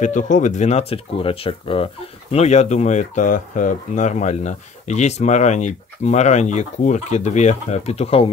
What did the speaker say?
Петухов и 12 курочек. Ну, я думаю, это нормально. Есть мараньи курки, две петуха у